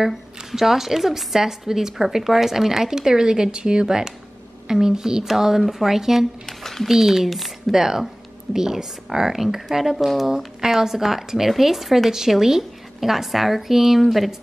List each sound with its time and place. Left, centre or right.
0.0 s a woman's voice: centre
6.4 s a sound: centre
6.9 s a woman's voice: centre
7.7 s a woman's voice: centre